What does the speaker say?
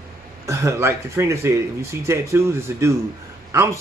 Like Katrina said, if you see tattoos, it's a dude. I'm